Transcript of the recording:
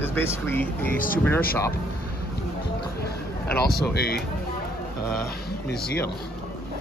Is basically a souvenir shop and also a museum.